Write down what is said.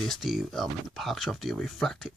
Is the part of the reflective.